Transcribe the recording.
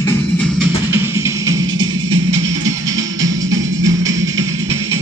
(no speech)